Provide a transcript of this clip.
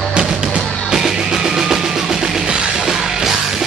(no speech)